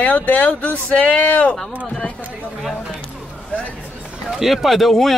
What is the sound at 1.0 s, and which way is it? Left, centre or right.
Speech, left.